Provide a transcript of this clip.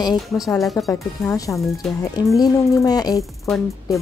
एक मसाला का पैकेट यहाँ शामिल किया है। इमली लूँगी मैं 1 टेबल।